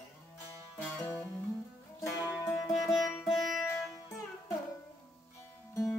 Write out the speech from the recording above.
(no speech)